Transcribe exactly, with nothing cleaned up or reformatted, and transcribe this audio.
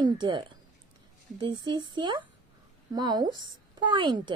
This is a mouse pointer.